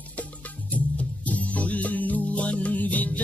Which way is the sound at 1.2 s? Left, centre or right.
Left.